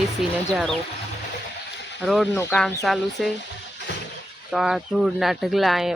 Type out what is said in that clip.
દેશી નજારો. રોડનું કામ ચાલુ છે, તો આ ધૂળના ઢગલા.